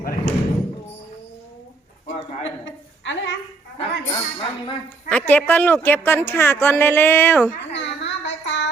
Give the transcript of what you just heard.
พ่อขาย เอาเลยนะ มา มา มา อ่ะ เก็บก่อนลูก เก็บก่อนค่ะ ก่อนเร็วๆ มาใบข้า